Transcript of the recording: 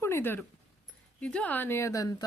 ಕುಣಿದರು. ಇದು ಆನೆಯ ದಂತ.